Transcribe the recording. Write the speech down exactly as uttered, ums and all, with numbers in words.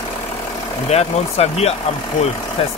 Und werden uns dann hier am Pol fest.